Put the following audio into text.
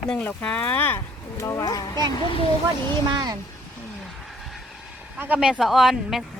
หนึ่งแล้วค่ะเราว่า แกงพุ่มพูพอดีมานั่น มากับแม่สะออนแม่